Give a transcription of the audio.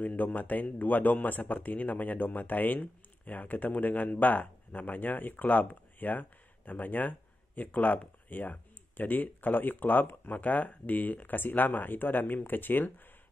Dommatain, dua domma seperti ini namanya dommatain ya, ketemu dengan ba namanya iqlab ya, namanya iqlab ya. Jadi kalau iqlab maka dikasih lama, itu ada mim kecil.